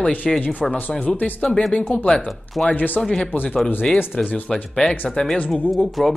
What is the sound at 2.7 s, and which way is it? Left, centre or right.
Speech, left.